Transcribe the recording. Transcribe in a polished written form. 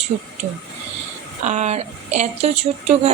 ছোট্ট। আর এত ছোট্ট।